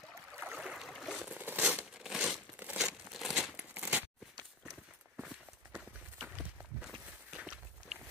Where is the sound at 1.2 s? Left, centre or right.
Right.